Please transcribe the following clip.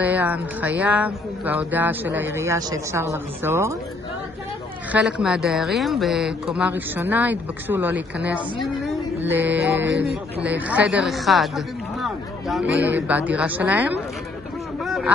ההנחיה וההודעה של העירייה שאפשר לחזור. חלק מהדיירים בקומה ראשונה התבקשו לא להיכנס לחדר אחד בדירה שלהם.